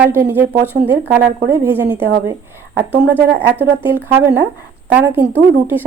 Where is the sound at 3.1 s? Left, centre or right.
Centre.